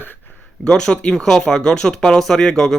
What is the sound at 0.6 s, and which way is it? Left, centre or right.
Speech, centre.